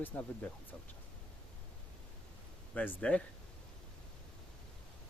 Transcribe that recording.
Jest na wydechu cały czas. Bezdech.